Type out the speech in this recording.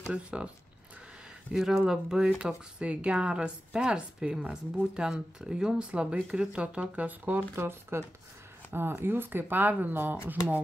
Yra labai toksai geras perspėjimas. Būtent jums labai krito tokios kortos, kad jūs kaip avino žmogus.